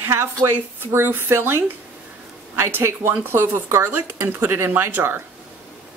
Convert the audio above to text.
Halfway through filling, I take 1 clove of garlic and put it in my jar.